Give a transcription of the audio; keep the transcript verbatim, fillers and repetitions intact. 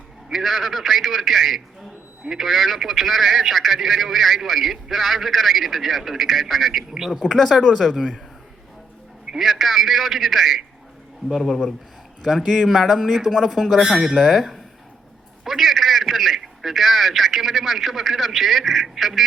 मी जरा आता साईटवरती आहे. मी थोड्या वेळानं पोहोचणार आहे. शाखा अधिकारी वगैरे आहेत वांगीत. जरा अर्ज करा की तिथं जे असेल ते काय सांगा की. बरं, कुठल्या साईडवर साहेब तुम्ही? मी आता आंबेगावच्या तिथं आहे. बरं बरं बरं कारण की मॅडमनी तुम्हाला फोन करायला सांगितलं आहे. हो, ठीक आहे, काय अडचण नाही. तर त्या शाखेमध्ये माणसं बसलेत आमचे सब.